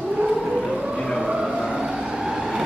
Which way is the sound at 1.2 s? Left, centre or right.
Centre.